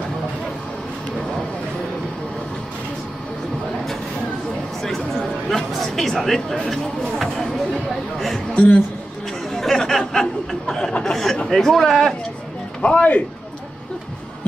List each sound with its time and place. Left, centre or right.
5.5 s speech: centre
8.5 s a man's voice: left
9.5 s chatter: centre
10.7 s speech: centre
11.1 s a sound: centre
11.4 s speech: centre
12.8 s a man's voice: left